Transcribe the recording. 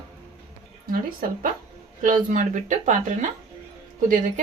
ನೋಡಿ, ಸ್ವಲ್ಪ ಕ್ಲೋಸ್ ಮಾಡಿಬಿಟ್ಟು ಪಾತ್ರೆನ ಕುದಿಯೋದಕ್ಕೆ.